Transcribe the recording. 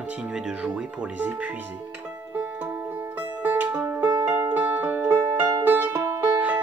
Continuer de jouer pour les épuiser.